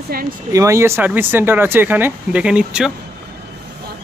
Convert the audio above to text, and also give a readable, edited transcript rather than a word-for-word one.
MIA service centre আছে এখানে, দেখে নিচ্ছ।